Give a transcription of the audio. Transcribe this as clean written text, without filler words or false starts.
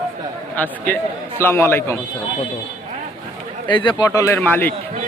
আজকে আসসালামু আলাইকুম। এই যে পটলের মালিক।